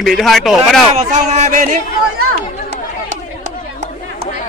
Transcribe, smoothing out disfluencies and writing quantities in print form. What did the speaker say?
Bị cho hai tổ bắt đầu. Vào sau hai bên đi.